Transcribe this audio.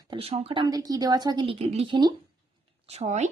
তাহলে সংখ্যাটা আমাদের কি দেওয়া আছে আগে লিখে নিই, 6।